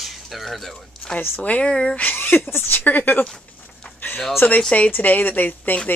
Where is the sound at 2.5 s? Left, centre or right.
Left.